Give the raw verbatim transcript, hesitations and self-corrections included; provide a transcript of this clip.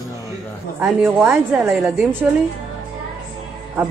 אני רואה את זה על הילדים שלי.